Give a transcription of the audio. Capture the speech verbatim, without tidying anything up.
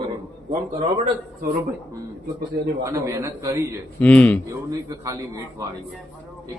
કામ કરવા પડે સૌરભભાઈ, એટલે પછી એની વાત. અને મહેનત કરી છે. હમ એવું નહીં કે ખાલી વેઠ વાળી હોય. એક.